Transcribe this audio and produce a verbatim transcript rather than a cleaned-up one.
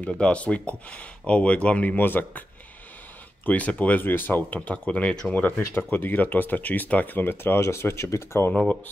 Da da sliku, a ovo je glavni mozak koji se povezuje s autom, tako da nećemo morat ništa kodirat, ostaće ista kilometraža, sve će biti kao novo.